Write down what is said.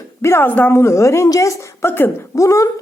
Birazdan bunu öğreneceğiz. Bakın bunun